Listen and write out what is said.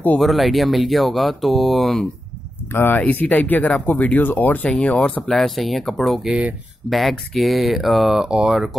आपको overall idea मिल गया होगा। तो इसी टाइप की अगर आपको वीडियोस और चाहिए और सप्लायर्स चाहिए कपड़ों के, बैग्स के और।